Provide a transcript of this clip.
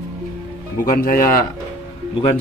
Bukan saya.